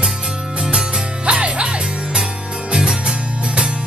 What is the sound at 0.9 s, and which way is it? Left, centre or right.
Music, right.